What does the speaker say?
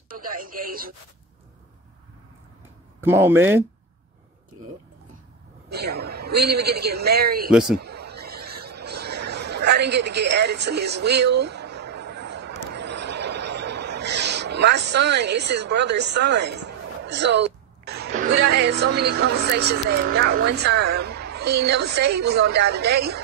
Got engaged. Come on, man. We didn't even get to get married. Listen. I didn't get to get added to his will. My son is his brother's son. So we done had so many conversations, and not one time he never said he was gonna die today.